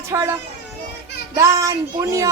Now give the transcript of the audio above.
પાછળ દાન પુણ્ય.